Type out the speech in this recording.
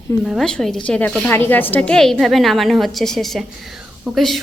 বাবা সই দিচ্ছে। দেখো ভারী গাছটাকে এইভাবে নামানো হচ্ছে শেষে। ওকে।